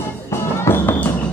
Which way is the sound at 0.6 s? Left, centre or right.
Left.